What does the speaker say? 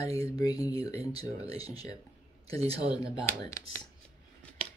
Is bringing you into a relationship because he's holding the balance.